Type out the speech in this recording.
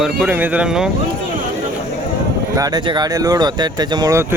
भरपूर आहे मित्रांनो, गाड्याच्या गाड्या लोड होत आहेत, त्याच्यामुळं.